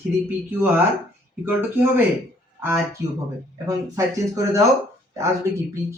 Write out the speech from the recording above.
3 PQR equal to কি হবে? আর cube হবে। এখন সাইড চেঞ্জ করে দাও, আসবে কি? পি।